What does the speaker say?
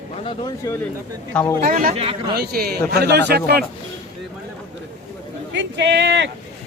थांबा. 200. 300.